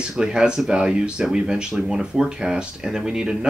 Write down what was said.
Basically has the values that we eventually want to forecast, and then we need another.